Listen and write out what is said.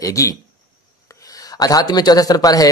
रहेगी। अध्यात्म में चौथे स्थान पर है।